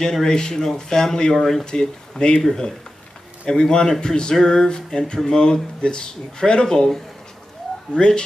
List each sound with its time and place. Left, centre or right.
0.1 s speech: left
1.7 s speech: left
3.4 s speech: left
7.9 s speech: left